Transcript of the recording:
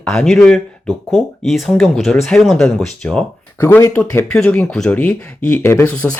안위를 놓고 이 성경 구절을 사용한다는 것이죠. 그거의 또 대표적인 구절이 이 에베소서.